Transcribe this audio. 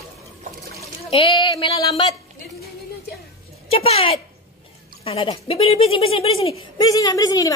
Eh, Mela lambat. Cepat. Ah, dah, dah. Beri sini, beri sini, beri sini. Beri sini, beri sini.